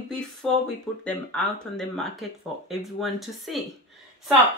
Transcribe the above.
before we put them out on the market for everyone to see. So